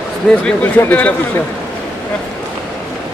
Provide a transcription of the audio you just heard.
Space में पीछे पीछे पीछे।